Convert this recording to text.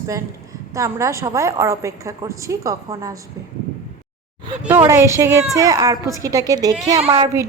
তো আমরা সবাই অপেক্ষা করছি কখন আসবে। তো ওরা এসে গেছে, আর পুচকিটাকে দেখে আমার ভিডিও।